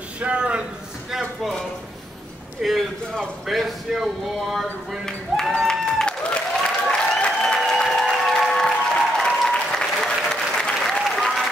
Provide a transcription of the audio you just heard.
Sharon Skepple is a Bessie Award-winning dancer.